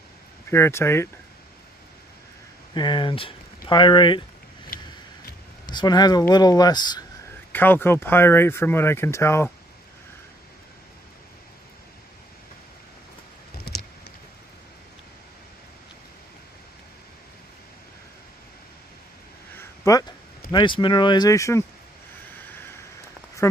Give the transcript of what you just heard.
Pyrrhotite and pyrite. This one has a little less chalcopyrite from what I can tell. But nice mineralization. From